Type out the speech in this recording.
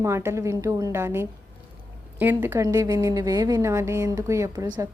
మాటలు వింటూ ఉండాలి? ఎందుకండి వినినవే వినాలి? ఎందుకు ఎప్పుడు?